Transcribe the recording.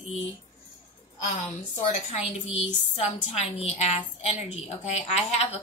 Sort of kind of sometimey ass energy, okay? I have a